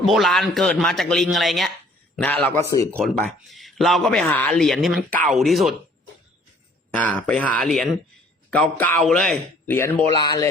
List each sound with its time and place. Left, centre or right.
0.0 s a man's voice: centre
6.9 s a man's voice: centre
10.1 s speech: centre